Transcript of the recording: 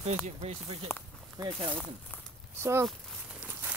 Listen. So.